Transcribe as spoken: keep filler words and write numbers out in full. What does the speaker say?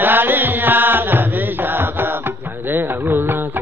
Yarinya tafi Shagamu. Ga dai abun naka.